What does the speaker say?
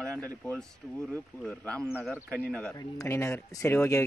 மலையாண்டலி police ஊர் ராம்நகர், கன்னிநகர். கன்னிநகர். சரி, okay.